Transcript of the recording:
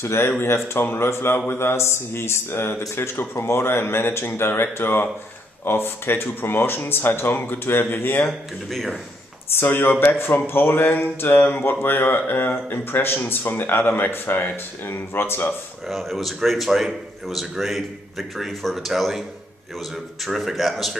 Today we have Tom Loeffler with us. He's the Klitschko promoter and managing director of K2 Promotions. Hi Tom, good to have you here. Good to be here. So you're back from Poland. What were your impressions from the Adamek fight in Wroclaw? Well, it was a great fight. It was a great victory for Vitali. It was a terrific atmosphere.